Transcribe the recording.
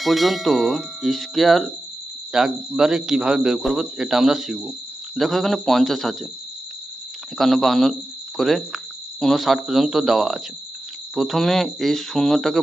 পর্যন্ত স্কোয়ার একবারে কিভাবে বের করব এটা আমরা শিখব। দেখো এখানে 50 আছে, 51 52 করে 59 পর্যন্ত দেওয়া আছে। প্রথমে এই শূন্যটাকে।